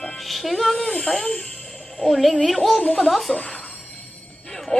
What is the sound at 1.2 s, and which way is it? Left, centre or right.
Music, centre.